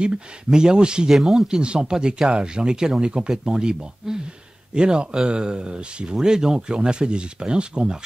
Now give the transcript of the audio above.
Mais il y a aussi des mondes qui ne sont pas des cages, dans lesquels on est complètement libre. Et alors, si vous voulez, donc, on a fait des expériences qui ont marché.